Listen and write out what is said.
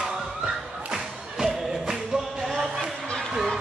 Everyone else in the